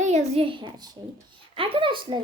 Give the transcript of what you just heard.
Yazıyor her şey. Arkadaşlar.